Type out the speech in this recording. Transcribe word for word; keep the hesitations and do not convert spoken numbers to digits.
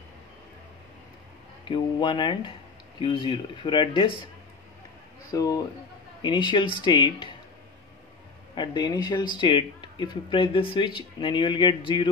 Q one and Q zero. If you write this, so initial state, at the initial state, if you press the switch, then you will get zero.